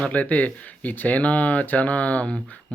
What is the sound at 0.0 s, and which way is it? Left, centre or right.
Speech, left.